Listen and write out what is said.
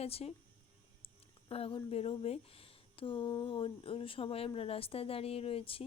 গেছে, এখন বেরোবে। তো সবাই আমরা রাস্তায় দাঁড়িয়ে রয়েছি।